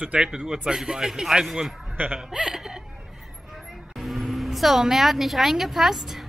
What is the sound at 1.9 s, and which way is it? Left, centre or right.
Speech, right.